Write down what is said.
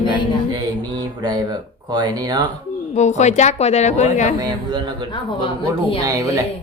ได้มีผู้ใดแบบคอยนี่เนาะ บ่ค่อยจักว่าแต่ละคนกัน โอ้ยแม่เพื่อนแล้วก็เบิ่งว่าลูกไงเพิ่นแหละ